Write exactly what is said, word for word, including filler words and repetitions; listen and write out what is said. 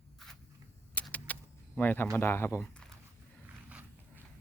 ไม่ธรรมดาครับผม